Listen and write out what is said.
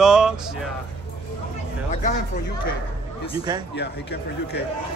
Dogs? Yeah. I got him from UK. UK? Yeah, he came from UK.